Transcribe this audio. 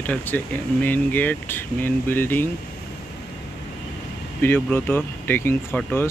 এটা হচ্ছে main gate, main building. Priyabrata taking photos.